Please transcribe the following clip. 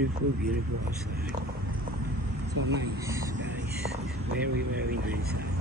Beautiful, beautiful outside. So nice, guys. It's very, very nice.